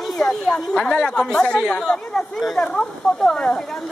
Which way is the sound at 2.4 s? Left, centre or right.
Centre.